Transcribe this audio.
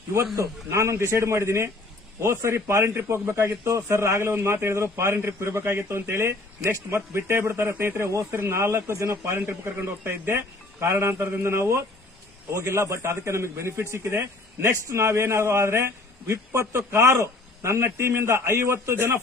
ಇವತ್ತು ನಾನು ಡಿಸೈಡ್ ಮಾಡಿದ್ದೀನಿ. ಹೋದ್ ಸರಿ ಫಾರಿನ್ ಟ್ರಿಪ್ ಹೋಗ್ಬೇಕಾಗಿತ್ತು. ಸರ್ ಆಗಲೇ ಒಂದು ಮಾತು ಹೇಳಿದ್ರು, ಫಾರಿನ್ ಟ್ರಿಪ್ ಇರಬೇಕಾಗಿತ್ತು ಅಂತೇಳಿ. ನೆಕ್ಸ್ಟ್ ಮತ್ತೆ ಬಿಟ್ಟೇ ಬಿಡ್ತಾರೆ ಸ್ನೇಹಿತರೆ. ಹೋದ್ ಸರಿ ನಾಲ್ಕು ಜನ ಫಾರಿನ್ ಟ್ರಿಪ್ ಕರ್ಕೊಂಡು ಹೋಗ್ತಾ ಇದ್ದೆ. ಕಾರಣಾಂತರದಿಂದ ನಾವು ಹೋಗಿಲ್ಲ. ಬಟ್ ಅದಕ್ಕೆ ನಮಗೆ ಬೆನಿಫಿಟ್ ಸಿಕ್ಕಿದೆ. ನೆಕ್ಸ್ಟ್ ನಾವೇನಾದ್ರು ಆದ್ರೆ 20 ಕಾರು ನನ್ನ ಟೀಮಿಂದ 50 ಜನ.